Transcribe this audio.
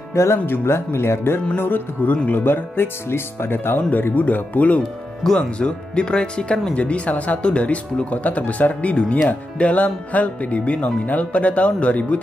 Dalam jumlah miliarder menurut Hurun Global Rich List pada tahun 2020. Guangzhou diproyeksikan menjadi salah satu dari 10 kota terbesar di dunia dalam hal PDB nominal pada tahun 2030.